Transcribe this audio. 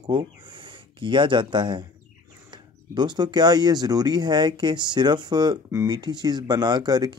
को किया जाता है। दोस्तों, क्या ये ज़रूरी है कि सिर्फ़ मीठी चीज़ बनाकर?